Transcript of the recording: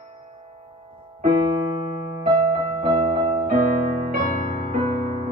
(no speech)